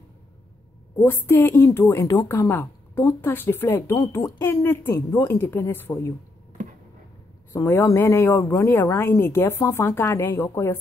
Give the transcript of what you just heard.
Go stay indoor and don't come out. Don't touch the flag. Don't do anything. No independence for you. Some of your men and you're running around in a get fun fun car, then you call yourself.